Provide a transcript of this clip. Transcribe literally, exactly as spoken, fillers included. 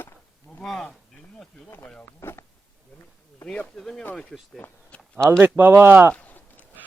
Baba. Derin atıyor la bayağı bu. Uzun yap dedim ya ona köste. Aldık baba.